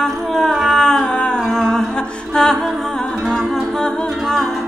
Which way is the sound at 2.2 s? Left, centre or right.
Centre.